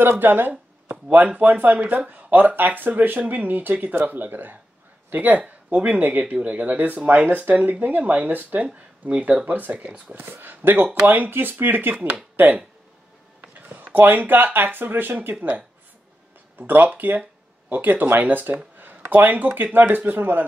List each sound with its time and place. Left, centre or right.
0.0 s a sound: right
1.1 s speech: right
10.1 s speech: right
13.5 s speech: right
16.5 s speech: right